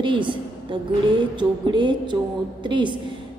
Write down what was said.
30, તગડે ચોગડે 34.